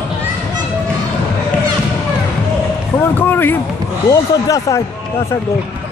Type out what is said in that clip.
Come on, come on, Rahim. Goal for that side. That side goal.